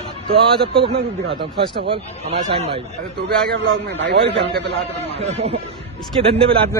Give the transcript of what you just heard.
तो आज आपको अपना ग्रुप दिखाता हूँ। First of all हमारे शाइन भाई। अरे तू भी आ गया ब्लॉग में भाई, और क्या? धंधे पे लात मार। इसके धंधे पे लात।